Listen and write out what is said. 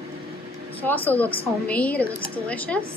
This also looks homemade. It looks delicious.